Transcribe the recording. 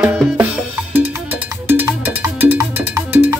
(no speech)